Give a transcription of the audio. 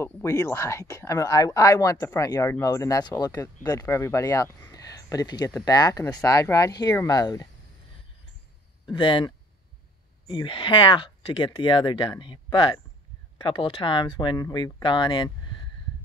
We like. I mean, I want the front yard mowed, and that's what looks good for everybody else. But if you get the back and the side right here mowed, then you have to get the other done. But a couple of times when we've gone in,